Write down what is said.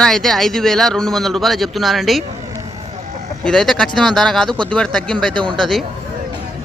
అయితే 5,200 రూపాయలు చెప్తున్నారండి. ఇదైతే ఖచ్చితమైన ధర కాదు, కొద్దిపాటి తగ్గింపు అయితే ఉంటుంది.